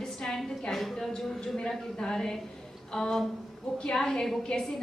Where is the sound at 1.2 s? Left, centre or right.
Centre.